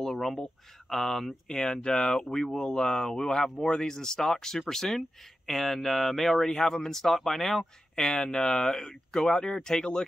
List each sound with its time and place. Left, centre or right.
0.0 s speech: centre
8.1 s speech: centre